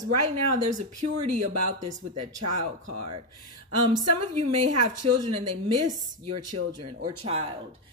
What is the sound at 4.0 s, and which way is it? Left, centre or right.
A woman's voice, right.